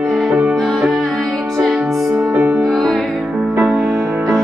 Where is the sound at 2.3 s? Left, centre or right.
Centre.